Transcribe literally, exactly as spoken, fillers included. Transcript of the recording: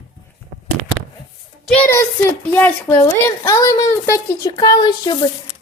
Через п'ять хвилин, але ми так і чекали, щоб.